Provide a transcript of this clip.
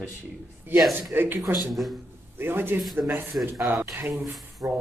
Issues? Yes, a good question. The idea for the method came from